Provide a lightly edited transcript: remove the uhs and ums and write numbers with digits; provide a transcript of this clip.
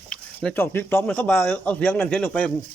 ในช่องติ๊กต็อกมันเข้ามาเอาเสียงนั้นเสียงนี้ไป